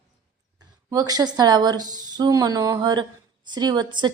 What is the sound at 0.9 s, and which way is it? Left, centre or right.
A woman's voice, centre.